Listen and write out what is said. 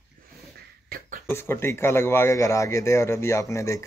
उसको टीका लगवा के घर आ गए थे और अभी आपने देखा।